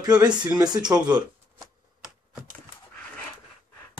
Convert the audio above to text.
Yapıyor ve silmesi çok zor.